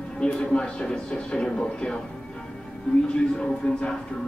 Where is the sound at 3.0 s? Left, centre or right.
Left.